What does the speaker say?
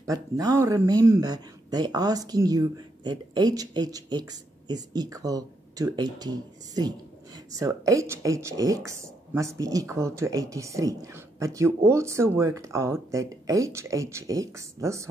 But now remember, they're asking you that HHX is equal to 83. So HHX must be equal to 83. But you also worked out that HHX, this